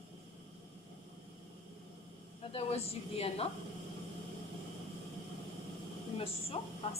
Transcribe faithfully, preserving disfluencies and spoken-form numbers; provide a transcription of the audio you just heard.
هذا هو الجيب ديالنا كما شفتوا. راه.